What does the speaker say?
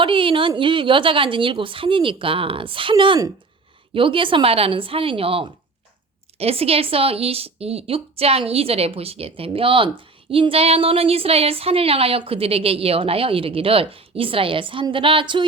머리는 여자가 앉은 일곱 산이니까 산은 여기에서 말하는 산은요. 에스겔서 6장 2절에 보시게 되면 인자야 너는 이스라엘 산을 향하여 그들에게 예언하여 이르기를 이스라엘 산들아 주